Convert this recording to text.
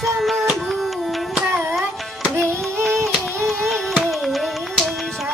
समभूव।